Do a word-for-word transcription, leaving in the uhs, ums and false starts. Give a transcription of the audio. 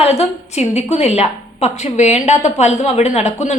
പലതും ചിന്തിക്കുന്നില്ല, പക്ഷെ വേണ്ടാത്ത പലതും അവിടെ നടക്കുന്നുണ്ട്.